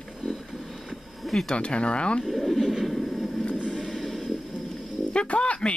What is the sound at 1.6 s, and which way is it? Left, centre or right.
Speech, left.